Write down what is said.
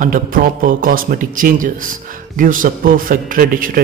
Under proper cosmetic changes, gives a perfect reddish red.